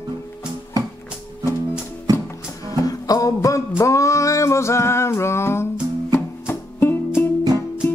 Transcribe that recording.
Oh, but boy, was I wrong.